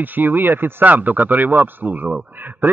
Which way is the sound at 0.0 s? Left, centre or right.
Right.